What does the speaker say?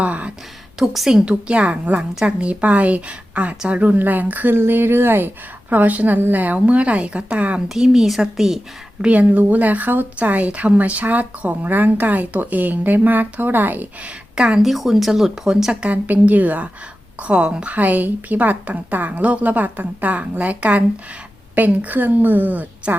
าด ทุกสิ่งทุกอย่างหลังจากนี้ไปอาจจะรุนแรงขึ้นเรื่อยๆ เพราะฉะนั้นแล้วเมื่อไหร่ก็ตามที่มีสติเรียนรู้และเข้าใจธรรมชาติของร่างกายตัวเองได้มากเท่าไหร่ การที่คุณจะหลุดพ้นจากการเป็นเหยื่อของภัยพิบัติต่างๆ โรคระบาดต่างๆ และการ เป็นเครื่องมือจา